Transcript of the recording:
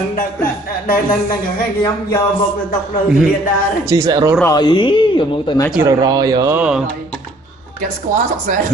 ដឹងដឹងខ្ញុំយកមកទៅទុកនៅលាដែរ ជីស្ររយយកមកទៅណាជីររយ គេស្គាល់សុកសែ។